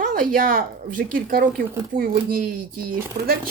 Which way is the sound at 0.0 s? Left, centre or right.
Right.